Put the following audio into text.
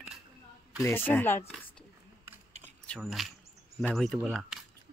Place है। Largest. छोड़ना, मैं वही तो बोला।